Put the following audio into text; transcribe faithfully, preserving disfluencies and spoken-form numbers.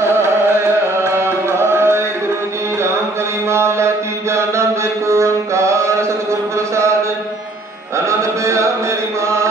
واہگرو جی۔ رام کلی محلہ تیجا۔ آنند ایک اونکار ستگر پرساد۔ آنند پیا میری ماں۔